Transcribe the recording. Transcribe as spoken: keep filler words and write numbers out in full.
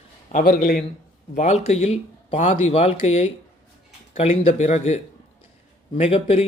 அவர்களின் வாழ்க்கையில் பாதி வாழ்க்கையை கழிந்த பிறகு மிகப்பெரிய.